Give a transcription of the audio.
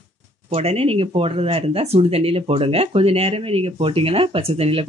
உடனே நீங்கள் போடுறதா இருந்தால் சுடு தண்ணியில் போடுங்க. கொஞ்சம் நேரமே நீங்கள் போட்டிங்கன்னா பச்சை தண்ணியில்.